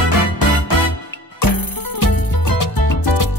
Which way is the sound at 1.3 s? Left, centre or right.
Left.